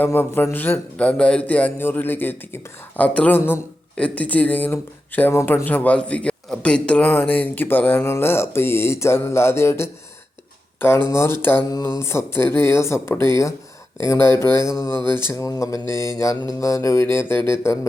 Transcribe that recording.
Pension 2500-ലേക്ക് എത്തിക്കും. അത്രയൊന്നും എത്തിച്ചില്ലെങ്കിലും ക്ഷേമ പെൻഷൻ വർദ്ധിക്കും. അപ്പോൾ ഇത്രയാണ് എനിക്ക് പറയാനുള്ളത്. അപ്പോൾ ഈ ചാനൽ ആദ്യമായിട്ട് കാണുന്നവർ ചാനൽ സബ്സ്ക്രൈബ് ചെയ്യുക, സപ്പോർട്ട് ചെയ്യുക. നിങ്ങളുടെ അഭിപ്രായങ്ങളും നിർദ്ദേശങ്ങളും കമൻറ്റ് ചെയ്യുക. ഞാനിടുന്നതിന്റെ വീഡിയോ തേടിയെത്താൻ.